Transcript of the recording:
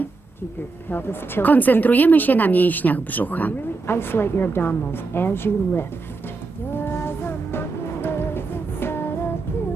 Keep your pelvis tilted. Koncentrujemy się na mięśniach brzucha. And really isolate your abdominals as you lift.